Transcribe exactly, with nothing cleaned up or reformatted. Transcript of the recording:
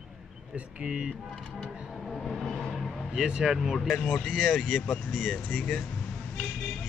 इसकी ये साइड मोटी मोटी है और ये पतली है, ठीक है।